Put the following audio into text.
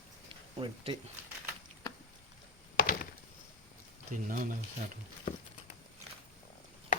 വെട്ടി തിന്നാൻ.